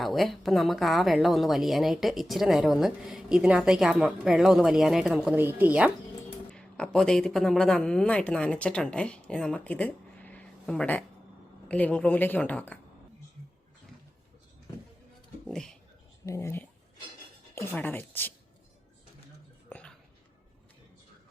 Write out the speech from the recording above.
ആവേ. അപ്പം നമുക്ക് ആ വെള്ളം ഒന്ന് വലിയാനായിട്ട് ഇച്ചിരി നേരം ഒന്ന് ഇതിനകത്തേക്ക് ആ വെള്ളം ഒന്ന് വലിയാനായിട്ട് നമുക്കൊന്ന് വെയിറ്റ് ചെയ്യാം. അപ്പോൾ ദേ ഇതിപ്പോൾ നമ്മൾ നന്നായിട്ട് നനച്ചിട്ടുണ്ടേ. ഇനി നമുക്കിത് നമ്മുടെ ലിവിങ് റൂമിലേക്ക് കൊണ്ടുവെക്കാം. ദേ ഞാൻ ഇവിടെ വെച്ച്.